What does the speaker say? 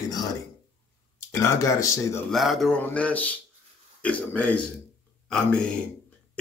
Honey. And I gotta say, the lather on this is amazing. I mean,